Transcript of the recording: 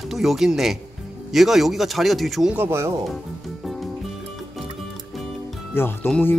또 여기 있네. 얘가 여기가 자리가 되게 좋은가 봐요. 야, 너무 힘.